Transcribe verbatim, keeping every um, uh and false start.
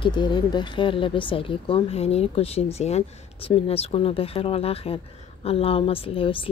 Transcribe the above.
كي دايرين؟ بخير، لاباس عليكم، هانيين، كلشي مزيان. نتمنى تكونوا بخير وعلى خير. اللهم صل وسلم.